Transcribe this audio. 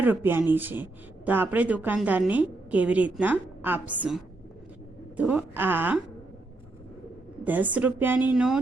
રૂપિયાની છે, તો આપણે દુકાનદારને કેવી રીતના આપશું? તો આ 10 રૂપિયાની નોટ.